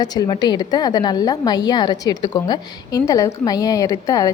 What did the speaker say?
செல் மட்டும் எடுத்து அதை நல்லா மையாக அரைச்சி எடுத்துக்கோங்க. இந்த அளவுக்கு மையாக எடுத்து.